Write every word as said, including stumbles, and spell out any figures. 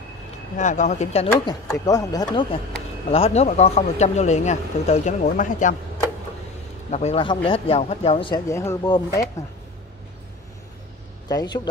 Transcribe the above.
Thứ hai, con phải kiểm tra nước nha, tuyệt đối không để hết nước nha. Mà là hết nước mà con không được châm vô liền nha, từ từ cho nó nguội máy hãy châm. Đặc biệt là không để hết dầu, hết dầu nó sẽ dễ hư bơm tét nè. Chạy suốt.